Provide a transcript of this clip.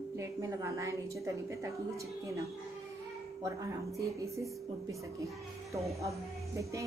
Plate में लगाना है नीचे तली पे, ताकि ये चिपके ना और आराम से ये पीसेस उठ भी सकें। तो अब देखते हैं।